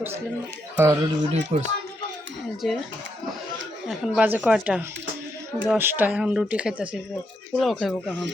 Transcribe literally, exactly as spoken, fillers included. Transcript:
করছিলেন না? হ্যাঁ, রুটি ভিডিও করছি। এই যে এখন বাজে কয়টা? দশটা। এখন রুটি খাইতেছি, পোলাও খাইবো কেমন?